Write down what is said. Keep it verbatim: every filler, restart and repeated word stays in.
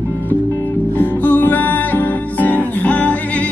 Rising high.